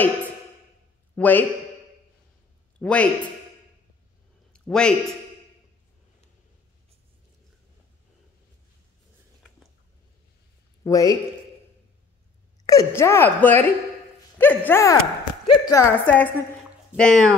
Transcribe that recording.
Wait. Wait. Wait. Wait. Wait. Good job, buddy. Good job. Good job, Saxton. Down.